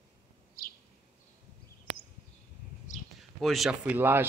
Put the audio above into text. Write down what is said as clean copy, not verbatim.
Hoje já fui lá,